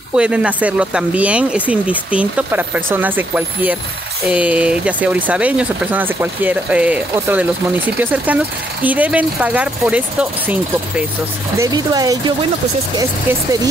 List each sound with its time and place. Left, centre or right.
0.1 s speech: centre